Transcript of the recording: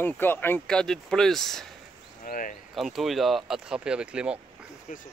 Encore un cadet de plus. Ouais. Kanto, il a attrapé avec l'aimant.